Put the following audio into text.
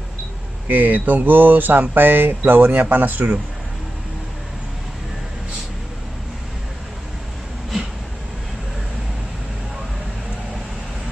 Oke, tunggu sampai blowernya panas dulu.